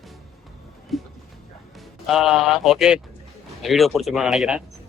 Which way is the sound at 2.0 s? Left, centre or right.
Centre.